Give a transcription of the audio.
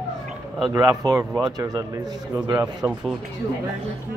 I'll grab four vouchers at least. Go grab some food.